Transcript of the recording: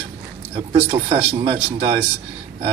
Bristol Fashion Merchandise.